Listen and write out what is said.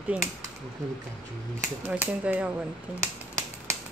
定。我给你感觉一下。我现在要稳定。